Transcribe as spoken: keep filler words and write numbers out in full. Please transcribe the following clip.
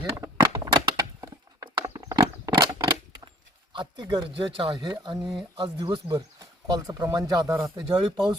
अति गरजेचं आहे आणि आज दिवसभर कॉलचं प्रमाण जादा राहतं. ज्यावेळी पाऊस.